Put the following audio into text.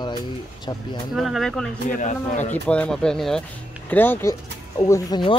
Ahí chapeando. Aquí podemos ver, mira, crean que hubo ese señor.